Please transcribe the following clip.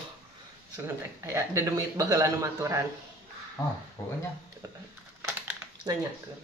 Sugan teh aya dedemit baheula nu maturan. Oh, pokoknya. Nanyakeun.